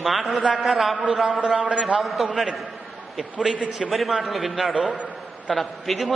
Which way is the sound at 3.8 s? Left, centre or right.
Centre.